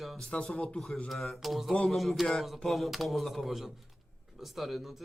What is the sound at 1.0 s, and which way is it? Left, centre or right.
Speech, centre.